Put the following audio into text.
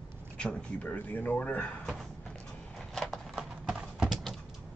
Trying to keep everything in order.